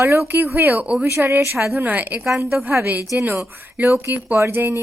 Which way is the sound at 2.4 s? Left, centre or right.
Right.